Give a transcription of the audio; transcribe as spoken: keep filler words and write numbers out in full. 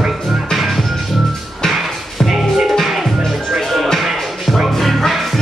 Hat to the back, spelling Drake on my back.